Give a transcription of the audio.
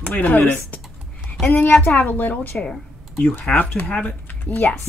Wait a minute. And then you have to have a little chair. You have to have it? Yes.